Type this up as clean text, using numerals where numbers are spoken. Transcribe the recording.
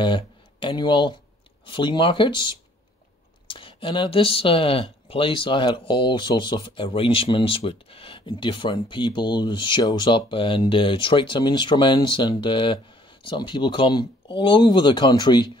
annual flea markets. And at this place I had all sorts of arrangements with different people shows up and trade some instruments, and some people come all over the country.